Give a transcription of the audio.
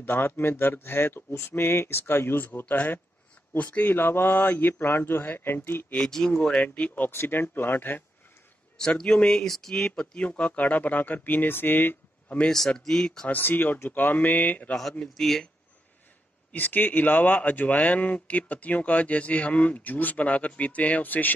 दांत में दर्द है तो उसमें इसका यूज़ होता है। उसके अलावा ये प्लांट जो है एंटी एजिंग और एंटीऑक्सीडेंट प्लांट है। सर्दियों में इसकी पत्तियों का काढ़ा बनाकर पीने से हमें सर्दी, खांसी और जुकाम में राहत मिलती है। इसके अलावा अजवाइन की पत्तियों का जैसे हम जूस बनाकर पीते हैं, उससे।